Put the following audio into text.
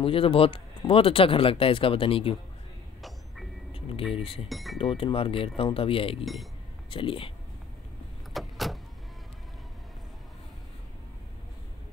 मुझे तो बहुत बहुत अच्छा घर लगता है इसका, पता नहीं क्यों। चलो घेर इसे, 2-3 बार घेरता हूँ तभी आएगी ये। चलिए।